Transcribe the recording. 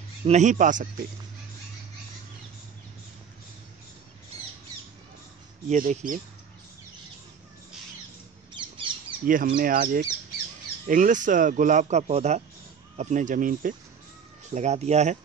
नहीं पा सकते। ये देखिए, ये हमने आज एक इंग्लिश गुलाब का पौधा अपने ज़मीन पे लगा दिया है।